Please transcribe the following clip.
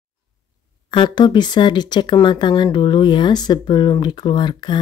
Atau bisa dicek kematangan dulu ya sebelum dikeluarkan.